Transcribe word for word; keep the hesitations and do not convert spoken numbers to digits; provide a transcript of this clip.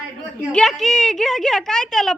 घ्या की, घ्या घ्या, काय त्याला.